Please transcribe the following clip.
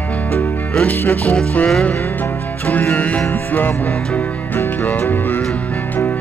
شکوفه توی این زمونه کرده.